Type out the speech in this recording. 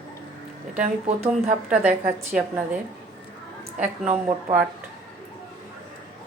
এটা আমি প্রথম ধাপটা দেখাচ্ছি আপনাদের, 1 নম্বর পার্ট।